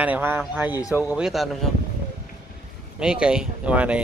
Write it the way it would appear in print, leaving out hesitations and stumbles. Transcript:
Này hoa hoa gì Su có biết tên không Su? Mấy cây hoa này.